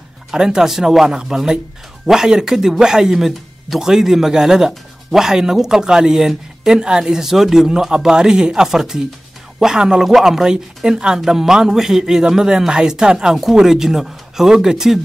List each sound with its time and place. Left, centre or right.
0.3 s a man's voice: centre